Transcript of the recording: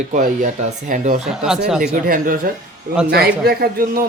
ইয়াটা আছে, হ্যান্ড ওয়াশারটা আছে, liquid hand washer এবং নাইফ রাখার জন্য।